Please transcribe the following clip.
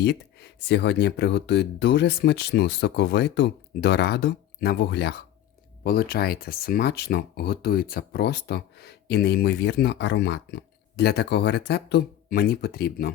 Сьогодні я приготую дуже смачну соковиту дораду на вуглях. Получається смачно, готується просто і неймовірно ароматно. Для такого рецепту мені потрібно.